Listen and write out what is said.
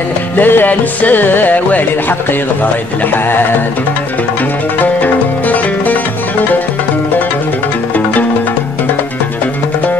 لا نساوى الحق يغفر الحال.